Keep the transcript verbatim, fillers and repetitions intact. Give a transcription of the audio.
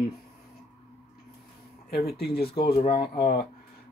Everything just goes around. Uh,